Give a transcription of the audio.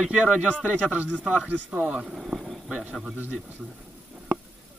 1 93 от Рождества Христова. Бля, сейчас, подожди.